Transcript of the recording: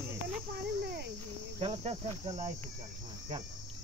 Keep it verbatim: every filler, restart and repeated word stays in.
पानी में। चल चल चल चल, ऐसे चल, हाँ चल।